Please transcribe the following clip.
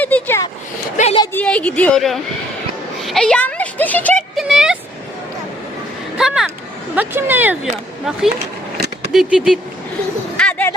Edeceğim. Belediyeye gidiyorum. E yanlış dişi çektiniz. Tamam. Bakayım ne yazıyor. Bakayım. Dit dit dit. Adela.